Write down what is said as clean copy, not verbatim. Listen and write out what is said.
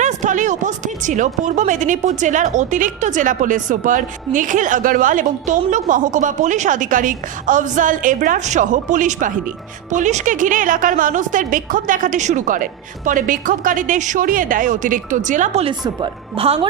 ঘটনাস্থলে উপস্থিত ছিল পূর্ব মেদিনীপুর জেলার অতিরিক্ত জেলা পুলিশ সুপার নিখিল আগরওয়াল এবং তমলুক মহকুমা পুলিশ আধিকারিক আফজাল এবরার সহ পুলিশ বাহিনী। পুলিশকে ঘিরে এলাকার মানুষদের বিক্ষোভ দেখাতে শুরু করেন। পরে বিক্ষোভকারীদের সরিয়ে দেয় অতিরিক্ত জেলা পুলিশ সুপার। ভাঙড়।